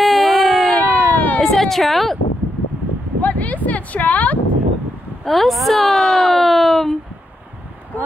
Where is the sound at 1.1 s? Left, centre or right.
Left.